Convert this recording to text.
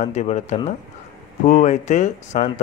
శాంతి పెడుతున్న. పువ్వు అయితే శాంతి.